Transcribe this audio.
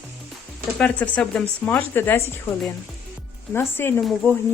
Тепер це все будемо смажити 10 хвилин. На сильному вогні.